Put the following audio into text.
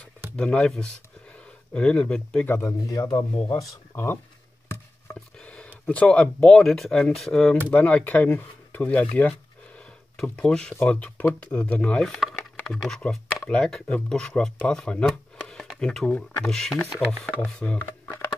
The knife is a little bit bigger than the other Moras are. And so I bought it, and then I came to the idea to push or to put the knife, the Bushcraft Pathfinder, into the sheath of the